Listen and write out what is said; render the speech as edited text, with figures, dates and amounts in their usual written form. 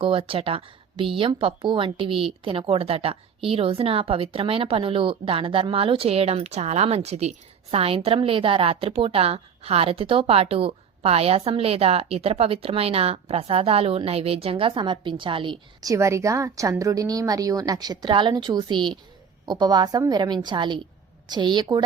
వచ్చట. బియ్యం, పప్పు వంటివి తినకూడదట. ఈ రోజున పవిత్రమైన పనులు, దానధర్మాలు చేయడం చాలా మంచిది. సాయంత్రం లేదా రాత్రిపూట హారతితో పాటు పాయాసం లేదా ఇతర పవిత్రమైన ప్రసాదాలు నైవేద్యంగా సమర్పించాలి. చివరిగా చంద్రుడిని మరియు నక్షత్రాలను చూసి ఉపవాసం విరమించాలి. చేయకూడని.